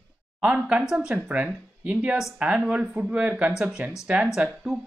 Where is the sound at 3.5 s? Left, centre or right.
Centre.